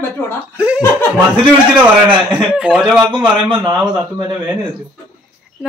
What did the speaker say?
Muscle പിടിച്ചിട്ട് പറയണേ. ഓരോ വാക്കും പറയുമ്പോ നാവ് തട്ടുമ്പോ എന്നെ വേന വെച്ചു.